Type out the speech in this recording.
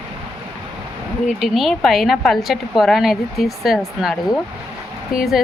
వీటిని పైన పల్చటి పొర అనేది తీసేస్తున్నాడు.